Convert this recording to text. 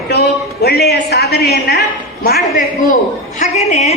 ಒಳ್ಳೆಯ ಸಾಧನೆಯನ್ನ ಮಾಡಬೇಕು. ಹಾಗೇನೆ.